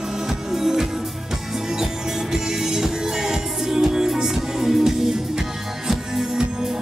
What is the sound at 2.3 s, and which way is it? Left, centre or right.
Music, centre.